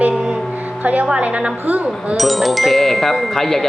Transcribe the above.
เป็นเขาเรียกว่าอะไรนะน้ำผึ้ง เพิ่งโอเคครับ ใครอยากจะ